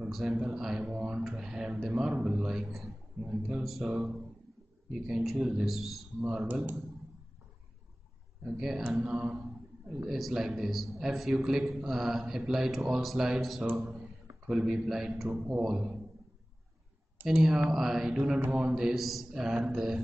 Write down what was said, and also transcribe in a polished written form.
For example, I want to have the marble like example, so you can choose this marble. Okay, and now it's like this. If you click apply to all slides, so it will be applied to all. Anyhow, I do not want this, and